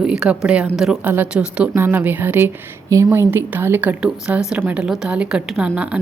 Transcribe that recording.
ఇక అప్పుడే అందరూ అలా చూస్తూ, నాన్న విహారీ ఏమైంది, తాళి కట్టు, సహస్ర మెడలో తాళి కట్టు నాన్న.